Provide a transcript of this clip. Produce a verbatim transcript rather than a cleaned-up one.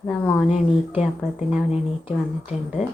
അതാ മോൻ എണീറ്റ്, അപ്പോഴത്തേന് അവൻ എണീറ്റ് വന്നിട്ടുണ്ട്.